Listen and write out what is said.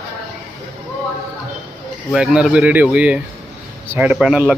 Wagner भी ready हो गई है, साइड पैनल लग।